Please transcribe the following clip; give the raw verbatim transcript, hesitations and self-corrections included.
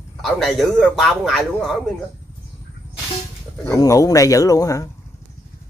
Ở này giữ ba bốn ngày luôn hỏi mình đó. Ông ngủ ở đây giữ luôn hả?